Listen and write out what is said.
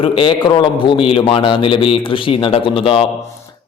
1 ഏക്കറോളം ഭൂമിയിലുമാണ് നിലവിൽ കൃഷി നടക്കുന്നത്.